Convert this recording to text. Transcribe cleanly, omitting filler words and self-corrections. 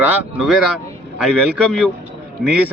రా, నువ్వే రా, I welcome you. నీ.